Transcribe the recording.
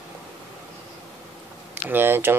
中。